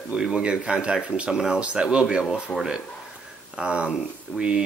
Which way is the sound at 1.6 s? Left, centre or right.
Right.